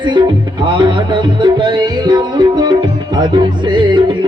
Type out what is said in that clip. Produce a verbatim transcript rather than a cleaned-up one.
ఆనంద తైలముతో అభిషేకించి.